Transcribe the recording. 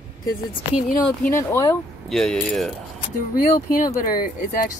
Because it's peanut, you know, peanut oil? Yeah. The real peanut butter is actually.